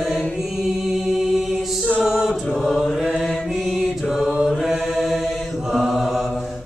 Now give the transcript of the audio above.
Mi, so, do, re, mi, do, re, la.